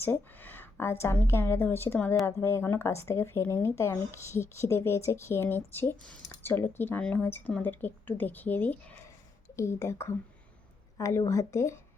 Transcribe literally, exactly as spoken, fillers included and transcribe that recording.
আজ আমি ক্যামেরা ধরেছি, তোমাদের দাদাভাই এখনও কাজ থেকে ফেরেনি, তাই আমি খিদে পেয়েছে, খেয়ে নিচ্ছি। চলো কি রান্না হয়েছে তোমাদেরকে একটু দেখিয়ে দিই। এই দেখো, আলু ভাতে।